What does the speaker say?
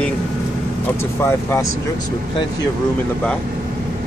Up to 5 passengers with plenty of room in the back.